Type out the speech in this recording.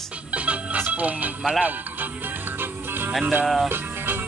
It's from Malawi. And.